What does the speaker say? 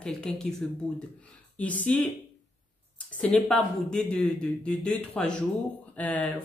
Quelqu'un qui veut bouder. Ici, ce n'est pas bouder de 2-3 jours.